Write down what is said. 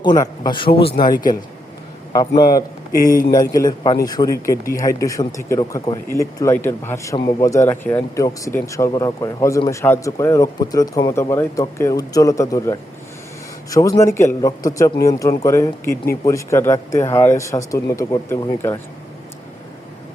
Coconut বা সবুজ নারিকেল, আপনার এই নারকেলের পানি শরীরকে ডিহাইড্রেশন থেকে রক্ষা করে, ইলেকট্রোলাইটের ভারসাম্য বজায় রাখে, অ্যান্টিঅক্সিডেন্ট সরবরাহ করে, হজমে সাহায্য করে, রোগ প্রতিরোধ ক্ষমতা বাড়ায়, ত্বকের উজ্জ্বলতা ধরে রাখে। সবুজ নারিকেল রক্তচাপ নিয়ন্ত্রণ করে, কিডনি পরিষ্কার রাখতে, হাড়ের স্বাস্থ্য উন্নত করতে ভূমিকা রাখে।